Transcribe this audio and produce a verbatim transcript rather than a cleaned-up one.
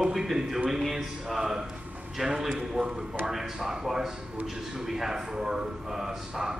What we've been doing is, uh, generally we work with Barnett Stockwise, which is who we have for our uh, stock.